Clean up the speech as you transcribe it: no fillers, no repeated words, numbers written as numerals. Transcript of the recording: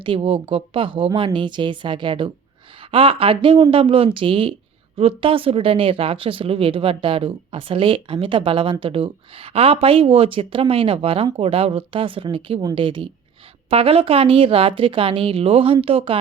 ఓ గొప్ప హోమాన్ని చేయసాగాడు. ఆ అగ్నిగుండంలోంచి వృత్తాసురుడనే రాక్షసులు వెలువడ్డాడు. అసలే అమిత బలవంతుడు. ఆపై ఓ చిత్రమైన వరం కూడా వృత్తాసురునికి ఉండేది. పగలు కానీ రాత్రి కానీ లోహంతో కానీ.